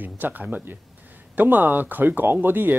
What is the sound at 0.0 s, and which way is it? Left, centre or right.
Speech, right.